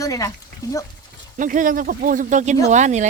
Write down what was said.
นี่นะ กินเยอะ มันคือกันกับกะปูซุมโตกินเมื่อวานนี่แหล